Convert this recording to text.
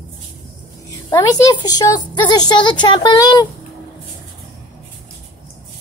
Let me see if it shows. Does it show the trampoline?